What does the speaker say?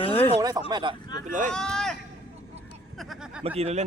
โมงได้สองแมตช์อ่ะหลุดไปเลย เมื่อกี้เราเล่น